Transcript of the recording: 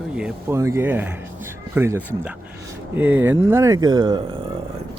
예쁘게 그려졌습니다. 예, 옛날에 그